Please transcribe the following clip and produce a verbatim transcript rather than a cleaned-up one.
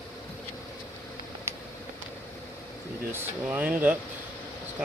You just line it up. It's